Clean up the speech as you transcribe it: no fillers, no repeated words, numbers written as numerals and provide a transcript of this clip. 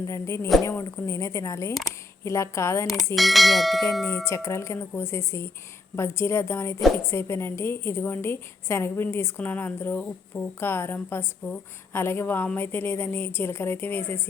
రండి, నేనే వండుకుని నేనే తినాలి. ఇలా కాదనేసి ఈ అరటికాయని చక్రాల కింద కోసేసి బజ్జీలు వేద్దామని అయితే ఫిక్స్ అయిపోయానండి. ఇదిగోండి శనగపిండి తీసుకున్నాను. అందులో ఉప్పు, కారం, పసుపు, అలాగే వాము అయితే లేదని జీలకర్ర అయితే వేసేసి.